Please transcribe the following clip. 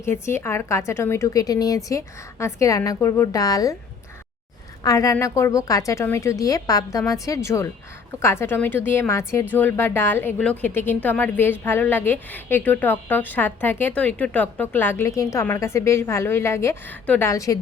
রেখেছি আর কাঁচা টমেটো কেটে নিয়েছি। আজকে রান্না করব ডাল আর রান্না করব কাঁচা টমেটো দিয়ে পাবদা মাছের ঝোল। তো কাঁচা টমেটো দিয়ে মাছের ঝোল বা ডাল এগুলো খেতে কিন্তু আমার বেশ ভালো লাগে। একটু টক টক স্বাদ থাকে, তো একটু টক টক লাগলে কিন্তু আমার কাছে বেশ ভালোই লাগে। তো ডাল সেদ্ধ।